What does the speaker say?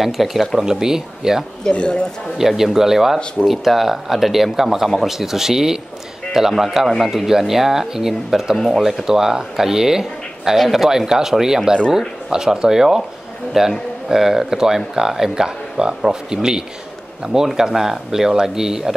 Yang kira-kira kurang lebih ya. Jam 2 lewat 10. Ya, jam 2 lewat 10. Kita ada di MK, Mahkamah Konstitusi, dalam rangka memang tujuannya ingin bertemu oleh Ketua KY, Ketua MK, sorry, yang baru, Pak Suhartoyo, dan Ketua MK Pak Prof. Jimly. Namun karena beliau lagi ada